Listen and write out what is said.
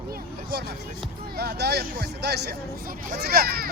Подбор, Макс. Да, откройся. Дальше. Под себя.